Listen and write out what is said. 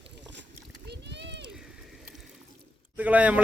സുഹൃത്തുക്കളെ, നമ്മൾ